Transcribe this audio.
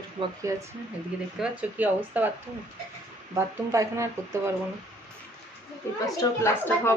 বাকি আছে। এদিকে দেখতে পাচ্ছ কি অবস্থা, বাথরুম বাথরুম পায়খানা আর করতে পারবো না। এই পাশটাও প্লাস্টার হওয়া।